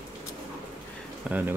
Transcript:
Anda.